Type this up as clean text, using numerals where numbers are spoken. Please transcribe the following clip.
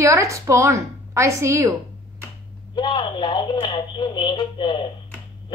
You're at spawn. I see you. Yeah, I'm lagging. I actually made it there.